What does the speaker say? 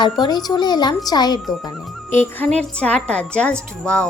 তারপরেই চলে এলাম চায়ের দোকানে। এখানের চাটা জাস্ট ওয়াও।